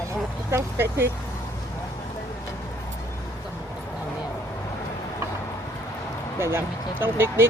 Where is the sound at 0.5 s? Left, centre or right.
Right.